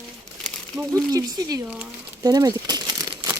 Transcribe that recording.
Nohut cipsi diyor. Denemedik.